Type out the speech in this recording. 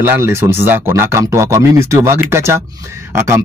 Learn lessons zako, na akamtoa kwa Ministry of Agriculture.